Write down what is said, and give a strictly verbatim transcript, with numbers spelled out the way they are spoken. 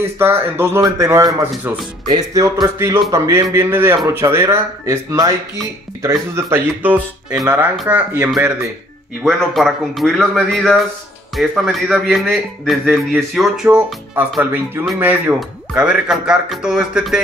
Está en dos noventa y nueve, macizos. Este otro estilo también viene de abrochadera, es Nike y trae sus detallitos en naranja y en verde. Y bueno, para concluir las medidas, esta medida viene desde el dieciocho hasta el veintiuno y medio. Cabe recalcar que todo este tenis